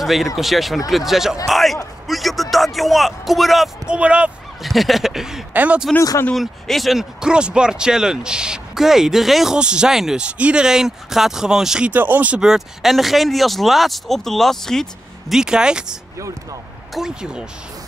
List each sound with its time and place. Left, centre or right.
0.0 s a man's voice: centre
3.8 s speech: centre
4.6 s speech: centre
5.5 s speech: right
6.3 s speech: centre
11.9 s speech: right
12.4 s speech: centre
15.3 s speech: centre